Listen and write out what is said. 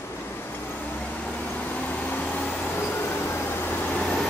(no speech)